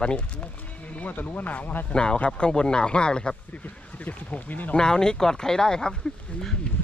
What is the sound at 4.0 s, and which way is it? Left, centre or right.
Speech, left.